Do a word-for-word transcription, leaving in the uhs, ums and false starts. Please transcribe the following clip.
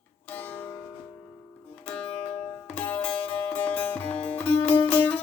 (no speech)